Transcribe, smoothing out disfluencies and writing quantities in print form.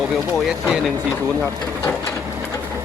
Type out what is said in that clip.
เบลโบ SK 140ครับ